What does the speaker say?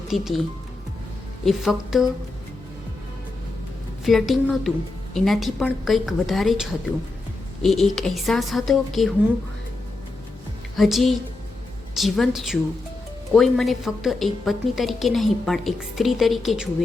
હતી. એ ફક્ત ફ્લર્ટિંગ નહોતું, એનાથી પણ કંઈક વધારે જ હતું. એ એક અહેસાસ હતો કે હું હજી જીવંત છું, કોઈ મને ફક્ત એક પત્ની તરીકે નહીં પણ એક સ્ત્રી તરીકે જુએ.